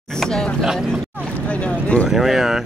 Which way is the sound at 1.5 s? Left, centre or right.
Centre.